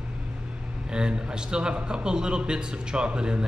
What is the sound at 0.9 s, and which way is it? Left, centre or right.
A man's voice, right.